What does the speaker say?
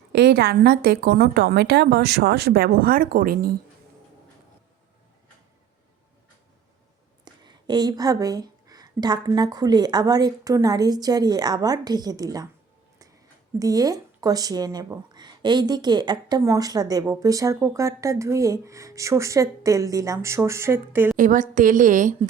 এই রান্নাতে কোনো টমেটো বা সস ব্যবহার করিনি। এইভাবে ঢাকনা খুলে আবার একটু নাড়িয়ে চাড়িয়ে আবার ঢেকে দিলাম, দিয়ে কষিয়ে নেব। এইদিকে একটা মশলা দেব। প্রেশার কুকারটা ধুয়ে সর্ষের তেল দিলাম। সর্ষের তেল এবার তেলে।